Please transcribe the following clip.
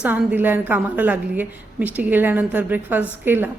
प्रोत्साहन दिलं आणि कामाला लागली आहे. मिष्टी गेल्यानंतर ब्रेकफास्ट केला.